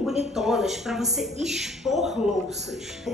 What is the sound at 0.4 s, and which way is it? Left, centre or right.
A woman's voice, centre.